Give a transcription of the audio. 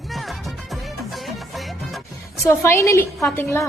So finally பார்த்தீங்களா?